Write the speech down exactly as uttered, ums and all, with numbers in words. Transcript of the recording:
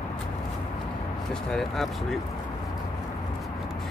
Just had an absolute